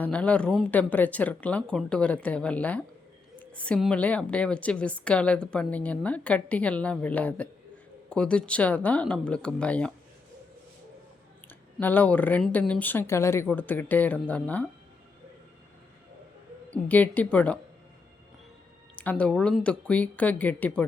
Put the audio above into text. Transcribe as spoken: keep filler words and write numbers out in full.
அதனால் ரூம் டெம்பரேச்சருக்கெலாம் கொண்டு வர தேவையில்ல. சிம்மிலே அப்படியே வச்சு விஸ்கால் இது பண்ணிங்கன்னா கட்டிகள்லாம் விழாது. கொதிச்சாதான் நம்மளுக்கு பயம். நல்லா ஒரு ரெண்டு நிமிஷம் கிளறி கொடுத்துக்கிட்டே இருந்தோன்னா கெட்டிப்படும். அந்த உளுந்து குயிக்காக கெட்டிப்படும்.